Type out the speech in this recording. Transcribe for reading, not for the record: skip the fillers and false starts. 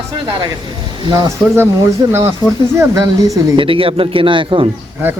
নামাজ পড়ে যা মসজিদে নামাজ পড়তেছি আর ভ্যান নিয়ে চলে গেছি। এটা কি আপনার কেনা এখন? হ্যাঁ।